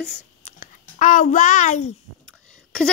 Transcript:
Alright. Because